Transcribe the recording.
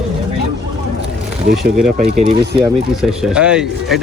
200 করে পাইকারি বেশি আমি, তুই 400। এই।